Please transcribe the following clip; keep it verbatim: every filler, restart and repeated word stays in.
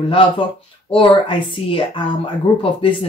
Love, or I see um, a group of business.